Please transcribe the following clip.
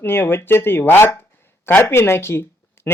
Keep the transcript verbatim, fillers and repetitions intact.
વચ્ચેથી વાત કાપી નાખી.